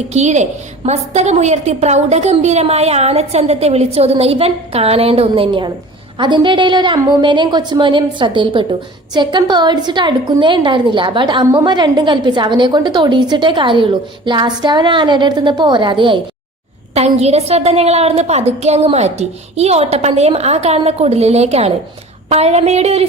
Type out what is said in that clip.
കീഴെ മസ്തകമുയർത്തി പ്രൗഢഗംഭീരമായ ആനച്ചന്തത്തെ വിളിച്ചോതുന്ന ഇവൻ കാണേണ്ട ഒന്ന് തന്നെയാണ്. അതിന്റെ ഇടയിൽ ഒരു അമ്മൂമ്മേനെയും കൊച്ചുമോനെയും ശ്രദ്ധയിൽപ്പെട്ടു. ചെക്കൻ പേടിച്ചിട്ട് അടുക്കുന്നേ ഉണ്ടായിരുന്നില്ല. ബട്ട് അമ്മൂമ്മ രണ്ടും കൽപ്പിച്ച് അവനെ കൊണ്ട് തൊടിയിച്ചിട്ടേ കാര്യമുള്ളൂ. ലാസ്റ്റ് അവൻ ആനയുടെ അടുത്തുനിന്ന് പോരാതെയായി. തങ്കിയുടെ ശ്രദ്ധ ഞങ്ങൾ അവിടുന്ന് പതുക്കെ അങ്ങ് മാറ്റി. ഈ ഓട്ടപ്പന്തയം ആ കാണുന്ന കുടിലിലേക്കാണ്. പഴമയുടെ ഒരു